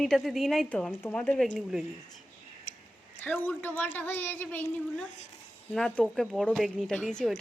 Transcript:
বেগনিটাতে দিই নাই তো, আমি তোমাদের বেগনিগুলো দিয়েছি। তাহলে উল্টো পাল্টা হয়ে গেছে বেগনিগুলো। না, তোকে বড় বেগনিটা দিয়েছি, ওইটা।